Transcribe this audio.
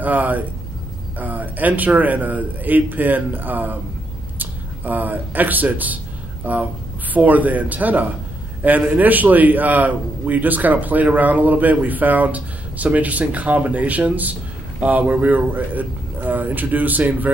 enter and an 8-pin exit for the antenna. And initially, we just kind of played around a little bit. We found some interesting combinations where we were introducing